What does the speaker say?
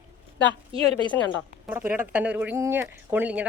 ദാ ഈ ഒരു ബേസും കണ്ടോ, നമ്മുടെ പുരയുടെ തന്നെ ഒരു ഒഴിഞ്ഞ കോണിൽ ഇങ്ങനെ.